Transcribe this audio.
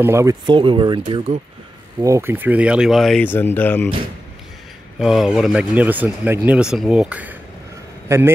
We thought we were in Birgu, walking through the alleyways, and oh, what a magnificent, magnificent walk. And